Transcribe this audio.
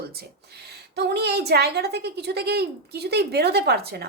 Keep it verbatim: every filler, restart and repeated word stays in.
চলছে। তো উনি এই জায়গাটা থেকে কিছু থেকেই কিছুতেই বেরোতে পারছে না।